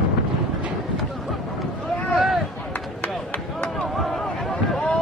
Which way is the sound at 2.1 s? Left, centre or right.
Centre.